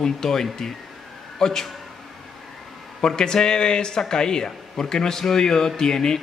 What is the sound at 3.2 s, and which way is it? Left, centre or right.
Speech, left.